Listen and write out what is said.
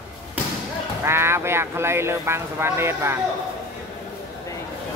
តាវគ្គខ្លីលើបាំងសវណ្ណនេតបាទ។